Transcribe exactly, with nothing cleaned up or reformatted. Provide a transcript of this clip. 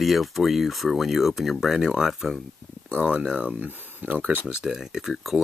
Video for you for when you open your brand new iPhone on um, on Christmas Day, if you're cool.